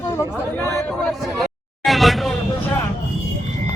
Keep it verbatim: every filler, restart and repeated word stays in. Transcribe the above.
ಮಾಡಿರೋ ಉದ್ದೇಶ.